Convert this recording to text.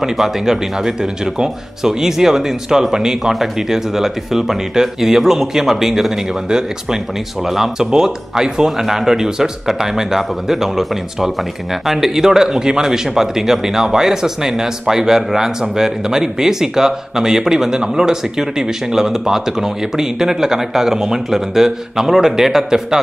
பண்ணி பார்த்தீங்க அப்படின்னாவே தெரிஞ்சிருக்கும். ஸோ ஈஸியாக வந்து இன்ஸ்டால் பண்ணி கான்டாக்ட் டீடைல்ஸ் இது எல்லாத்தையும் ஃபில் பண்ணிட்டு இது எவ்வளோ முக்கியம் அப்படிங்கிறது நீங்க வந்து எக்ஸ்பிளைன் பண்ணி சொல்லலாம். So both iPhone and Android users கட்டாயமா இந்த ஆப்பை வந்து டவுன்லோட் பண்ணி இன்ஸ்டால் பண்ணிக்கோங்க. அண்ட் இதோட முக்கியமான விஷயம் பார்த்துட்டீங்க அப்படின்னா வைரஸஸ்னா என்ன, ஸ்பைவேர், ரான்சம்வேர், இந்த மாதிரி பேசிக்கா நம்ம எப்படி வந்து நம்மளோட செக்யூரிட்டி விஷயங்களை வந்து பார்த்துக்கணும், எப்படி இன்டர்நெட்ல கனெக்ட் ஆகிற மொமெண்ட்ல இருந்து நம்மளோட டேட்டா தெஃப்ட்.